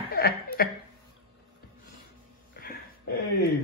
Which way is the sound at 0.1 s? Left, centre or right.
Left.